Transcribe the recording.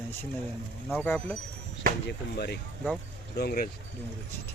80 99. नाव काय आपलं? संजय कुंभारे. गाव? डोंगरज. डोंगराची.